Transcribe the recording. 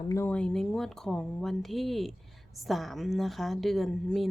หน่วยในงวดของวันที่ 3 นะคะ เดือนมี